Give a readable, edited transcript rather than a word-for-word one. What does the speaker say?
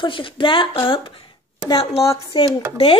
Pushes that up. That locks in with this.